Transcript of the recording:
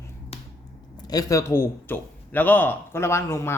Excel 2 จบ แล้วก็กระบาลลงมา